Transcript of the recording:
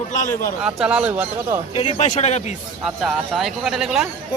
লাল হইব আরো। আচ্ছা, লাল হইব। আচ্ছা, কত? এটি 2200 টাকা পিস। আচ্ছা, এই কোকাটেল এগুলা?